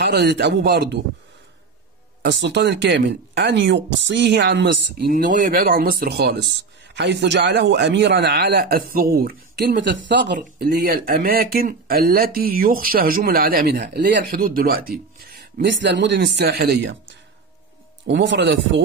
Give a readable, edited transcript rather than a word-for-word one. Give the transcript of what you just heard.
حرضت أبوه برضه السلطان الكامل أن يقصيه عن مصر، إن هو يبعده عن مصر خالص، حيث جعله أميرا على الثغور. كلمة الثغر اللي هي الأماكن التي يخشى هجوم الأعداء منها، اللي هي الحدود دلوقتي، مثل المدن الساحلية. ومفرد الثغور.